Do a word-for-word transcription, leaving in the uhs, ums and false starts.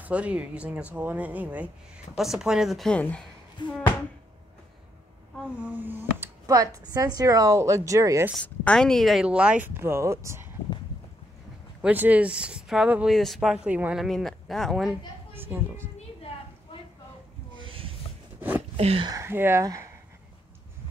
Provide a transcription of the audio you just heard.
Floaty you're using has a hole in it anyway. What's the point of the pin? Hmm. I don't know. But since you're all luxurious, I need a lifeboat, which is probably the sparkly one. I mean, that, that one. I definitely Sandals. need that lifeboat. Yeah.